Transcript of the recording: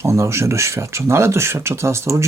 Ona już nie doświadcza. No ale doświadcza teraz to rodzina.